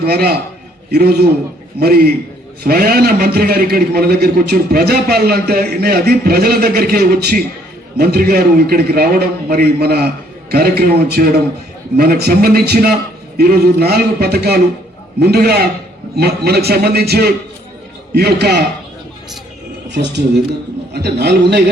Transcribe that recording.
ద్వారా ఈరోజు మరి స్వయాన మంత్రి గారు ఇక్కడికి మన దగ్గరికి వచ్చారు. ప్రజాపాలన అంటే అది ప్రజల దగ్గరికి వచ్చి మంత్రి గారు ఇక్కడికి రావడం, మరి మన కార్యక్రమం చేయడం, మనకు సంబంధించిన ఈరోజు 4 పథకాలు ముందుగా మనకు సంబంధించి ఈ యొక్క ఫస్ట్ అంటే 4 ఉన్నాయి.